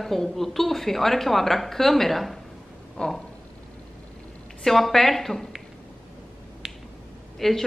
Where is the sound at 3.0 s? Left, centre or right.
Left.